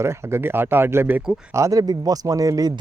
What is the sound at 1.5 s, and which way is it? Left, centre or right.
Speech, right.